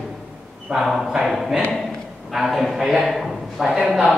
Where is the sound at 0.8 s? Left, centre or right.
Centre.